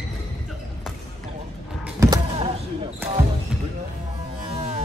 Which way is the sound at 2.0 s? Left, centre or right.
Centre.